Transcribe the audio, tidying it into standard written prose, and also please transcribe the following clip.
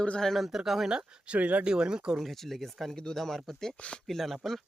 झाल्यानंतर का होईना शेळीला डिवर्मिंग करून घ्यायची लगेच, कारण की दुधामार्फत ते पिल्लांना पण.